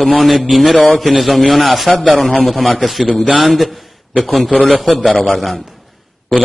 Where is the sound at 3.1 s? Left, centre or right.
Right.